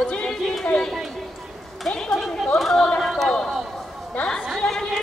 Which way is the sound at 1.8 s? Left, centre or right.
Centre.